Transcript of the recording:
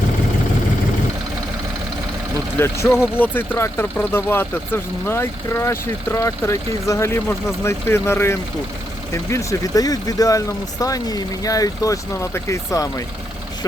Ну для чого було цей трактор продавати? Це ж найкращий трактор, який взагалі можна знайти на ринку. Тим більше віддають в ідеальному стані і міняють точно на такий самий.